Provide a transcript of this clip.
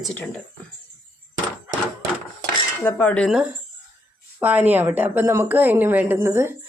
വെച്ചിട്ടുണ്ട്. അതപ്പോൾ അവിടെ നിന്ന് പാനിയാവട്ടെ. അപ്പം നമുക്ക് അതിന് വേണ്ടുന്നത്